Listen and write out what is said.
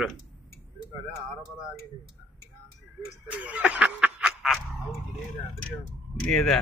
Yürü arabalar geliyor. Biraz gösteriyorlar. Avucu nereden biliyor musun? Neden?